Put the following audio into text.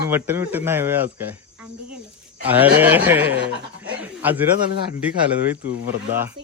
Mutton बिटन नाही होय आज काय? अंडी गेले. अरे, आजरा झालं, अंडी खायला होय तू मर्दा.